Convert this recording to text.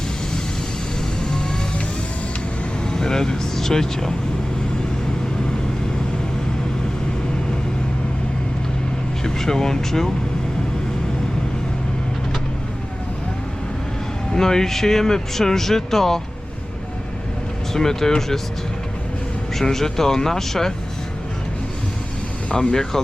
Teraz jest trzecia. Się przełączył. No i siejemy pszenżyto. W sumie to już jest pszenżyto nasze. A jako